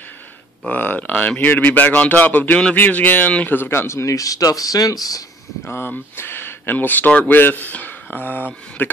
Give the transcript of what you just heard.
But I'm here to be back on top of doing reviews again, because I've gotten some new stuff since. And we'll start with the